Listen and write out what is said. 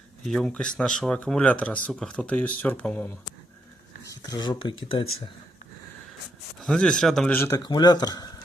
Емкость нашего аккумулятора, сука, кто-то ее стер, по-моему. Хитрожопые китайцы. Ну, здесь рядом лежит аккумулятор.